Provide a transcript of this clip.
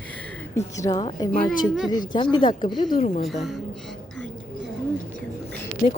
İkra MR çekilirken bir dakika bile durmadı. Takiplerim Ne?